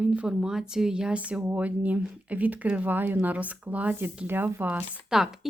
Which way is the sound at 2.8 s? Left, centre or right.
Right.